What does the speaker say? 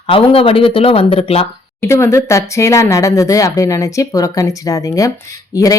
அவங்க வடிவத்திலோ வந்திருக்கலாம். இது வந்து தற்செயலாக நடந்தது அப்படின்னு நினச்சி புறக்கணிச்சிடாதீங்க. இறை.